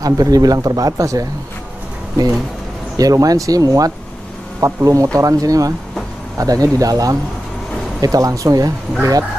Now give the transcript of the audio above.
Hampir dibilang terbatas ya. Nih, ya lumayan sih, muat 40 motoran sini mah. Adanya di dalam. Kita langsung ya melihat.